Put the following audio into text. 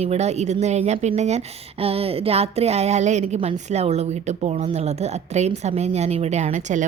ഇവിടെ ഇരുന്ന് കഴിഞ്ഞാൽ പിന്നെ ഞാൻ രാത്രി ആയാലേ എനിക്ക് മനസ്സിലാവുള്ളൂ വീട്ടിൽ പോകണമെന്നുള്ളത്. അത്രയും സമയം ഞാൻ ഇവിടെയാണ്.